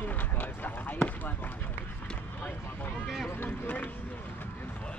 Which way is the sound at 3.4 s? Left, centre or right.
Left.